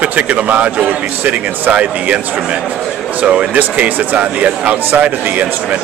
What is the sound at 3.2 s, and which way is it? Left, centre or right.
Speech, right.